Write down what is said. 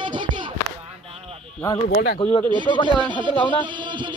ବଲଟା ଏକ ଖଣ୍ଡିଆ ଯାଉନା।